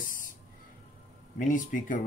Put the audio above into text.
Mini speaker.